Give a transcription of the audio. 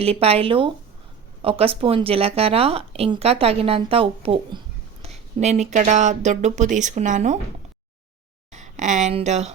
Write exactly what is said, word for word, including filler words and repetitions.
ఉల్లిపాయలు, ఒక స్పూన్ జీలకర్ర, ఇంకా తగినంత ఉప్పు. నేను ఇక్కడ దొడ్డుప్పు తీసుకున్నాను. అండ్.